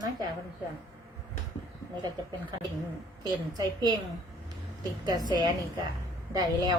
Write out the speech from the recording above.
นะจ๊ะเพื่อนๆนี่ก็จะเป็นขนมเต้นใส่เพลง ติดกระแสนี่ก็ได้แล้ว